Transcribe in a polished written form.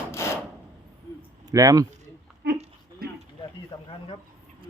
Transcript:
แหลม วินาทีสำคัญครับ